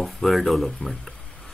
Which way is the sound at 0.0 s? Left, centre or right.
Centre.